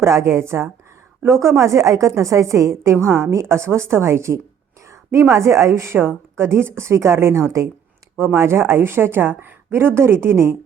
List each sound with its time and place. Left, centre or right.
0.0 s a woman's voice: right